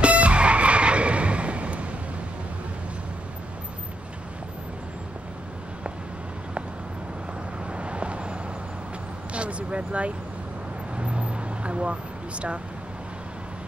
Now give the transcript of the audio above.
That was a red light. I walk, you stop.